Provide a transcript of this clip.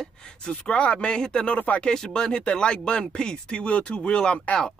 Subscribe, man. Hit that notification button. Hit that like button. Peace. T-Will Too Real. I'm out.